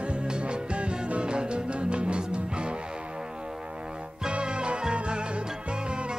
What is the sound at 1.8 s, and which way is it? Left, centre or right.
Music, right.